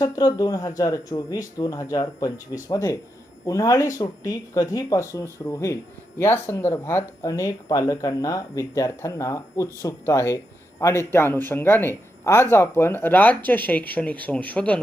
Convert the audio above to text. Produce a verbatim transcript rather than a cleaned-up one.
सत्र दोन हजार चोवीस दोन हजार पंचवीसमध्ये उन्हाळी सुट्टी कधीपासून सुरू होईल या संदर्भात अनेक पालकांना, विद्यार्थ्यांना उत्सुकता आहे आणि त्या अनुषंगाने आज आपण राज्य शैक्षणिक संशोधन.